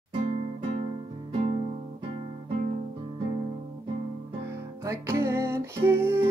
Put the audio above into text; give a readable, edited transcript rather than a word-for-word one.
I can't hear.